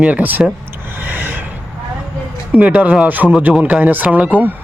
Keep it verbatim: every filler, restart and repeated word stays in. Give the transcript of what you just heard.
মেয়ের কাছে। মেয়েটার আহ, শুনবো জীবন কাহিনী। আসসালামু আলাইকুম।